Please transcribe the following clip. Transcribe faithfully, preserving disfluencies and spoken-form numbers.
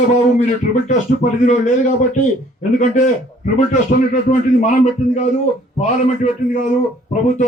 బాబు, మీరు triple test పరిధిలో లేదు కాబట్టి, ఎందుకంటే ట్రిపుల్ టెస్ట్ అనేటటువంటిది మనం పెట్టింది కాదు, పార్లమెంట్ పెట్టింది కాదు, ప్రభుత్వం.